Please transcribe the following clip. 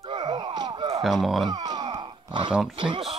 Come on. I don't think so.